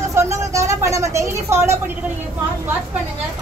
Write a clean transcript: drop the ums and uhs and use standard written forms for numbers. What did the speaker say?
சொன்னவங்களுக்காக தான் நம்ம daily follow பண்ணிட்டு இருக்கோம். நீங்க வாட்ச் பண்ணுங்க.